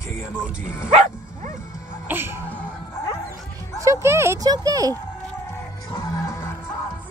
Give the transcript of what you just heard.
KMOD. It's okay, it's okay.